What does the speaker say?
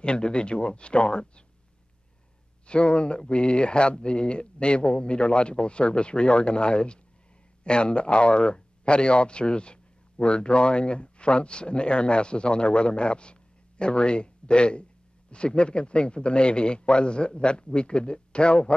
Individual storms. Soon we had the Naval Meteorological Service reorganized, and our petty officers were drawing fronts and air masses on their weather maps every day. The significant thing for the Navy was that we could tell what